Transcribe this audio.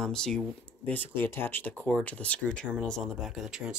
So you basically attach the cord to the screw terminals on the back of the